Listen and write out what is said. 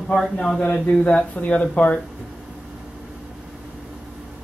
Part, now I gotta do that for the other part.